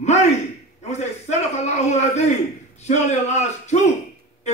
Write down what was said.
Mighty. And we say, Sadaqallahu Azim, surely Allah's truth.